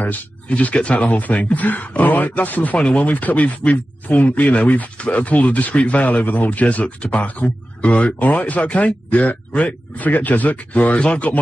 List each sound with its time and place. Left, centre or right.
0.0 s speech: left